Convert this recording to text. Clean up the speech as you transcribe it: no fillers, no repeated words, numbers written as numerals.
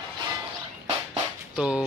तो।